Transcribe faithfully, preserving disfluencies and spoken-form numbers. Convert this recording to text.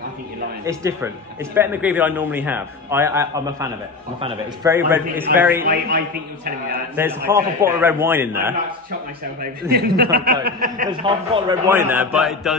I think you're lying. It's different. It's better than the gravy I normally have. I, I, I'm a fan of it. I'm a fan of it. It's very red. It's very. I, I think you're telling me that. There's half a bottle of red wine in there. I'm about to chop myself over. No, no. There's half a bottle of red wine in there, but it does.